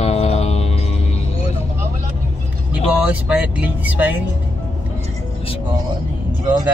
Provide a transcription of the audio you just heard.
Di ba ako lady spirit? Hindi po ako ano eh. Hindi po ako.